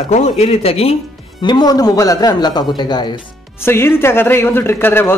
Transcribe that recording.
ಈ ರೀತಿಯಾಗಿ ನಿಮ್ಮ ಒಂದು ಮೊಬೈಲ್ ಆದ್ರೆ ಅನ್ಲಾಕ್ ಆಗುತ್ತೆ ಗಾಯ್ಸ್. ಸೊ ಈ ರೀತಿ ಆಗಾದ್ರೆ ಈ ಒಂದು ಟ್ರಿಕ್ ಆದ್ರೆ.